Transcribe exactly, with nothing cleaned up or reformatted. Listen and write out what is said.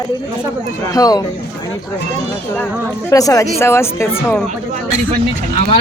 हो, प्रसादाची चव असतेच हो. आम्हाला.